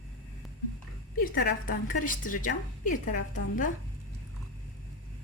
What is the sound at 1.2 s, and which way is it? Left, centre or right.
A woman's voice, left.